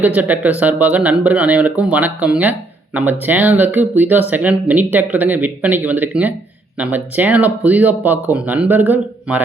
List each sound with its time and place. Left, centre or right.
0.0 s speech: centre